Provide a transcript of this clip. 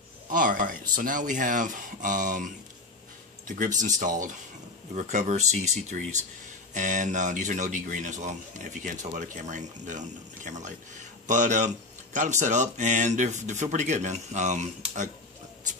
Alright, so now we have the grips installed, the Recover CC3s, and these are no D green as well, if you can't tell by the camera light. But got them set up, and they feel pretty good, man. It's